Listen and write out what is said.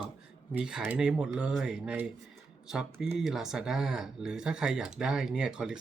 มีขายในหมดเลยใน Shopee Lazada หรือถ้าใครอยากได้เนี่ยคอลเลก